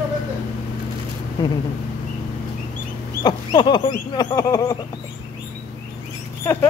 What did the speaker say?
Oh no!